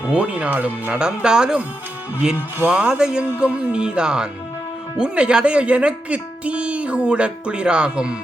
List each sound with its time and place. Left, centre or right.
0.1 s speech: centre
2.6 s speech: centre